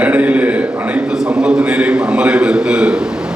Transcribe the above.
மேடையிலே அனைத்து சமூகத்தினரையும் அமர வைத்து.